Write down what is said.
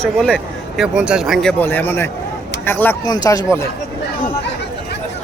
বলে, কেউ 50 ভাঙ্গে বলে, মানে 1,50,000 বলে।